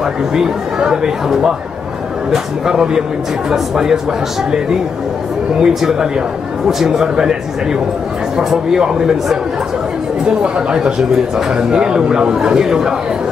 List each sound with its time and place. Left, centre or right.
0.0 s a man's voice: centre
5.6 s a man's voice: centre
8.4 s a man's voice: centre